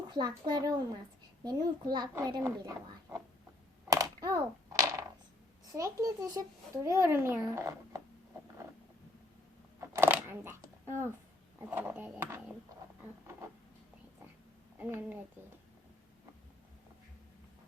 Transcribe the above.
Kulakları olmaz. Benim kulaklarım bile var. Oh. Sürekli düşüp duruyorum ya. Ben de. Of. Özür dilerim. Oh. Teyze. Önemli değil.